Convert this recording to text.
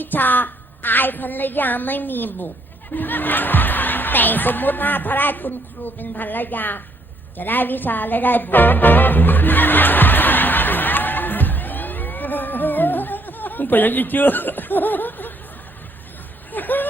ชาอายภรรยาไม่มีบุตร แต่สมมุติว่าถ้าได้คุณครูเป็นภรรยา จะได้วิชาและได้บุตร มึงไปหยังอีเจื้อ